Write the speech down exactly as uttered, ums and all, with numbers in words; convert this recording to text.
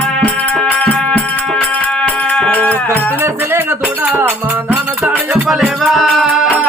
ఓ కత్తులేసలేక దూడ మా నాన్న జాడ చెప్పలేవా?